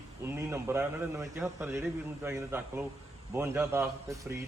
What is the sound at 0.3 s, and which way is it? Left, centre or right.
A man's voice, centre.